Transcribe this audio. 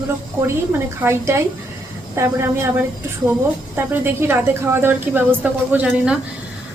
করি, মানে খাইটাই, তারপরে আমি আবার একটু শোবো, তারপরে দেখি রাতে খাওয়া দাওয়ার কি ব্যবস্থা করবো জানি না।